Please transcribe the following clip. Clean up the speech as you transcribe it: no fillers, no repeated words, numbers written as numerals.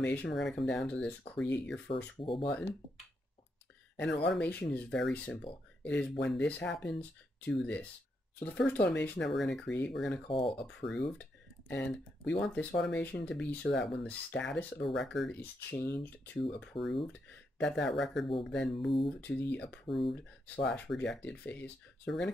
Automation, we're going to come down to this create your first rule button. And an automation is very simple. It is when this happens, do this. So the first automation that we're going to create, we're going to call approved. And we want this automation to be so that when the status of a record is changed to approved, that that record will then move to the approved slash rejected phase. So we're going to